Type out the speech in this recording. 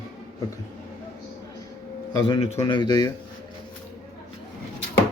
Bakın. Az önce tornavidayı.